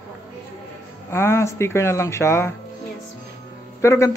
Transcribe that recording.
Ah, sticker na lang siya. Yes. Pero ganito.